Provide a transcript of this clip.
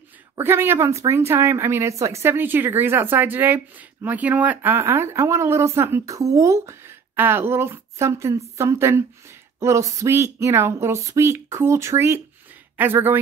We're coming up on springtime. I mean, it's like 72 degrees outside today. I'm like, you know what? I want a little something cool, a little something, something, a little sweet, you know, little sweet, cool treat as we're going.